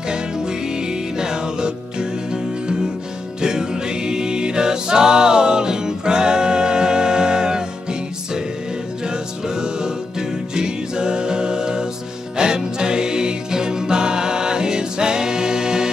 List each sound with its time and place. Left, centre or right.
0.1 s music: centre